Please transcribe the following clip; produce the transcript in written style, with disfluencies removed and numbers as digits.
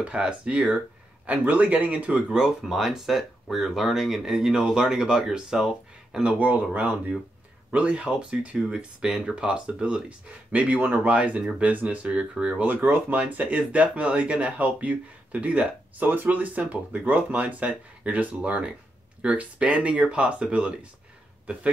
The past year and really getting into a growth mindset where you're learning and learning about yourself and the world around you really helps you to expand your possibilities. Maybe you want to rise in your business or your career. Well, a growth mindset is definitely going to help you to do that. So it's really simple. The growth mindset, you're just learning. You're expanding your possibilities. The